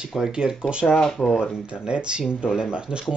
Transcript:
Y cualquier cosa por internet sin problemas. No es como